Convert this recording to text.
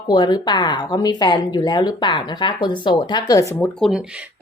ครัวหรือเปล่าเขามีแฟนอยู่แล้วหรือเปล่านะคะ คนโสดถ้าเกิดสมมติคุณ